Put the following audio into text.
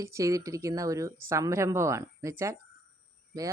ചെയ്തിട്ടിരിക്കുന്ന ഒരു സംരംഭമാണ്. എന്നുവെച്ചാൽ.